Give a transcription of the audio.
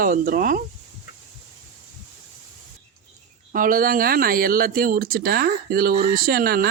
வந்துடும். அவ்வளோதாங்க, நான் எல்லாத்தையும் உரிச்சிட்டேன். இதில் ஒரு விஷயம் என்னென்னா,